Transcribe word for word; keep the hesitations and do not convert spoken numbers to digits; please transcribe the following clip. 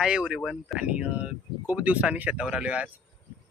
Hi everyone. आणि अ, खूप दिवसांनी शेतावर आलो आज.